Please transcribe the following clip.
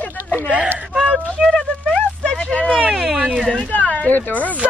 How cute are the masks that she made? They're adorable.